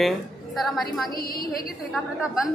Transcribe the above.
Sir, हमारी मांगे यही है कि ठेका प्रथा बंद।